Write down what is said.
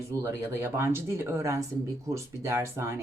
Mevzuları ya da yabancı dil öğrensin, bir kurs, bir dershane.